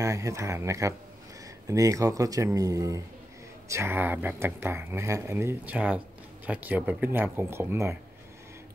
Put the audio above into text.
ายๆให้ทานนะครับ อันนี้เขาก็จะมี ชาแบบต่างๆนะฮะ อันนี้ชาเขียวแบบเวียดนามขมๆหน่อย